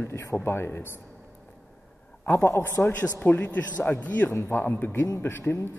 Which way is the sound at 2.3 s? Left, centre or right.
Left.